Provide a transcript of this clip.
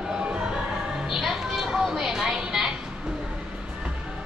2番線ホームへ参ります。